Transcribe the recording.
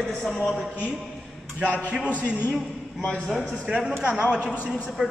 Dessa moto aqui, já ativa o sininho, mas antes se inscreve no canal, ativa o sininho pra você perder.